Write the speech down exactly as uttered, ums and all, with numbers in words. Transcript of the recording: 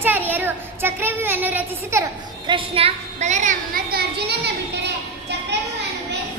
ಆಚಾರ್ಯರು ಚಕ್ರವ್ಯೂಹವನ್ನು ರಚಿಸಿದರು. ಕೃಷ್ಣ, ಬಲರಾಮ ಮತ್ತು ಅರ್ಜುನನ ಬಿಟ್ಟರೆ ಚಕ್ರವ್ಯೂಹವನ್ನು.